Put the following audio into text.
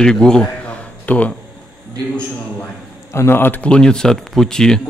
Гуру, то она отклонится от пути.